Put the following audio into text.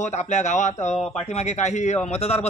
आपल्या गावात पाठीमागे काही मतदार.